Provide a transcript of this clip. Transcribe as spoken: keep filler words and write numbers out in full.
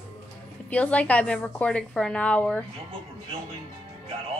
It feels like I've been recording for an hour. You know what we're building? We've got all.